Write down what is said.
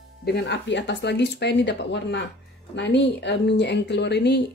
Dengan api atas lagi supaya ini dapat warna. Nah, ini minyak yang keluar ini.